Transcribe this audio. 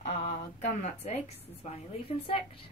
are gumnut's eggs, the spiny leaf insect.